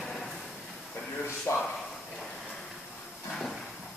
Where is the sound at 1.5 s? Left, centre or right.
Left.